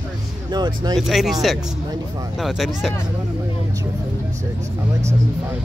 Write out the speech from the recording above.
No, it's 95. It's 86. 95. No, it's 86. I don't really want to cheer for 86. I like 75.